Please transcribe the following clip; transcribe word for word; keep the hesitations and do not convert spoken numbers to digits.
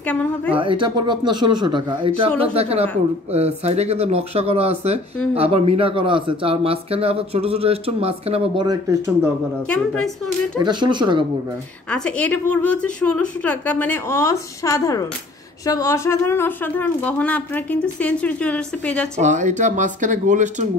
কেমন হবে? এটা পড়বে আপনার ষোলোশো টাকা। এটা আপনার দেখেন আপু, সাইডে কিন্তু নকশা করা আছে, আবার মিনা করা আছে, চার মাঝখানে আবার ছোট ছোট স্টোন, মাঝখানে আবার বড় একটা স্টোন দেওয়া করা আছে। কেমন প্রাইস পড়বে এটা? এটা ষোলোশো টাকা পড়বে। আচ্ছা, এটা পড়বে হচ্ছে ষোলোশো টাকা। মানে অসাধারণ, সব অসাধারণ অসাধারণ গহনা আপনারা কিন্তু সেঞ্চুরি জুয়েলার্সে পেয়ে যাচ্ছেন। এটা মাঝখানে গোল স্টোন।